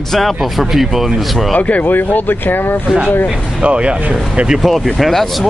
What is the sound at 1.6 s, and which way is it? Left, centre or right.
Speech, left.